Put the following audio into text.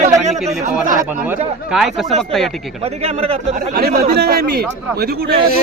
केलेले पवार साहेबांवर काय, कसं बघता या टीकेकडे? अरे, मध्ये नाही, मी मध्ये कुठे?